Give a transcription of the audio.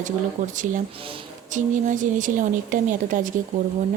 কাজগুলো করছিলাম। চিংড়ি মাছ এনেছিল অনেকটা, আমি এতটা আজকে করব না।